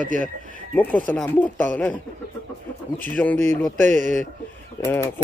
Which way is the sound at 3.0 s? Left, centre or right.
Centre.